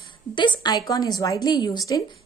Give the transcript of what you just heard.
This icon is widely used in